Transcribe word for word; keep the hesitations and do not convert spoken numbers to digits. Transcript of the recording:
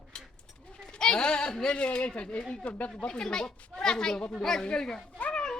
এই। হ্যাঁ, এই এই এই এই এই বোতল। দেখছেন ভাই, পুরা খাই। বোতল।